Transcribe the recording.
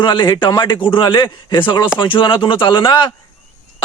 आले, हे टमाटे कुठून आले, हे सगळं संशोधनातूनच आलं ना.